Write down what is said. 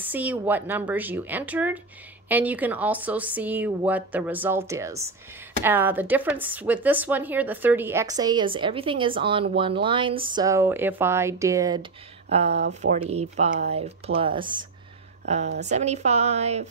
See what numbers you entered, and you can also see what the result is. The difference with this one here, the 30XA, is everything is on one line. So if I did 45 plus 75,